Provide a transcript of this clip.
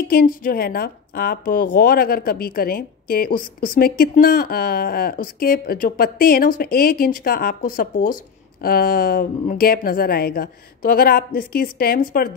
1 inch जो है ना, आप गौर अगर कभी करें कि उसमें कितना उसके जो पत्ते हैं ना, उसमें 1 इंच का आपको सपोज़ गैप नज़र आएगा। तो अगर आप इसकी स्टेम्स पर।